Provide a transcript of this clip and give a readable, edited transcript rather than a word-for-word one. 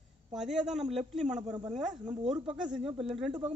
இப்போ அதே தான் நம்ம லெஃப்ட்லேயும் பண்ண போகிறோம் பாருங்கள். நம்ம ஒரு பக்கம் செஞ்சோம், இப்போ ரெண்டு பக்கம்.